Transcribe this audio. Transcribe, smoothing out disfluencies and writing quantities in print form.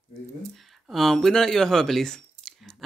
Good evening. We know that you're a herbalist.